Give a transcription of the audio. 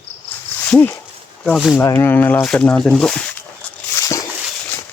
Grabe, layo ng nalakad natin, bro.